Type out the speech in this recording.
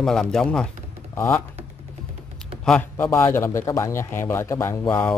Mà làm giống thôi. Đó. Thôi, bye bye, chào tạm biệt các bạn nha. Hẹn gặp lại các bạn vào.